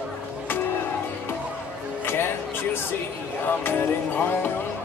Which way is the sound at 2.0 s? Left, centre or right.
Left.